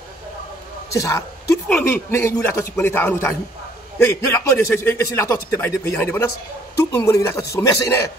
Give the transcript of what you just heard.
Se sa, tout fanmi Youri Latortue pran Leta an otaj wi. E yo ap mande se Latortue ki te bay peyi a endepandans. Tout moun konnen Youri Latortue se yon mèsenè.